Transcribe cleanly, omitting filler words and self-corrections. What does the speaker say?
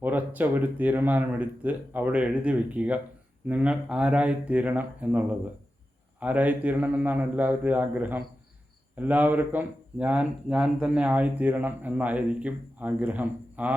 ഉറച്ച ഒരു തീരുമാനമെടുത്ത് അവിടെ എഴുതി വയ്ക്കുക, നിങ്ങൾ ആരായിത്തീരണം എന്നുള്ളത്. ആരായിത്തീരണമെന്നാണ് എല്ലാവരുടെയും ആഗ്രഹം. എല്ലാവർക്കും ഞാൻ ഞാൻ തന്നെ ആയിത്തീരണം എന്നായിരിക്കും ആഗ്രഹം. ആ.